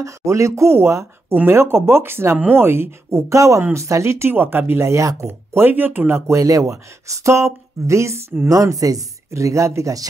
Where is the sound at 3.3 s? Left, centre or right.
Right.